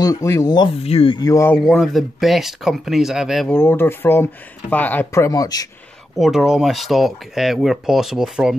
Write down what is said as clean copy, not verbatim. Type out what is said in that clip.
Absolutely love you. You are one of the best companies I've ever ordered from. In fact, I pretty much order all my stock where possible from.